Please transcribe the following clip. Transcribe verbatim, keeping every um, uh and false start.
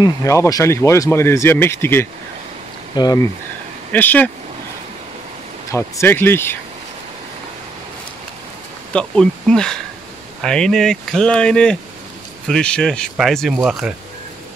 Ja, wahrscheinlich war das mal eine sehr mächtige ähm, Esche. Tatsächlich da unten eine kleine frische Speisemorchel.